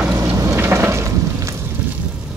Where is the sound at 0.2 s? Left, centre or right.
Right.